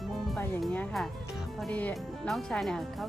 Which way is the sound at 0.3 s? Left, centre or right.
Centre.